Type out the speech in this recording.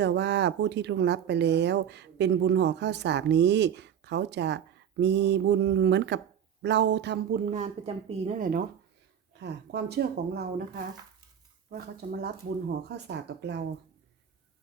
ว่าผู้ที่ล่วงลับไปแล้ว เป็นบุญห่อข้าวสากนี้ เขาจะมีบุญเหมือนกับเราทำบุญงานประจำปีนั่นแหละเนาะ ค่ะ ความเชื่อของเรานะคะ ว่าเขาจะมารับบุญห่อข้าวสากกับเรา